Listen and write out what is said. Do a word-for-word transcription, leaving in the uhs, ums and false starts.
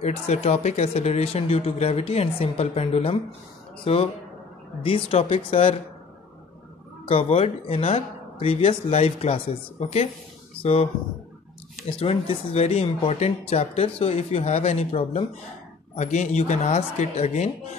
It's a topic acceleration due to gravity and simple pendulum. So these topics are covered in our previous live classes. Okay, so student, this is very important chapter. So if you have any problem, again you can ask it again.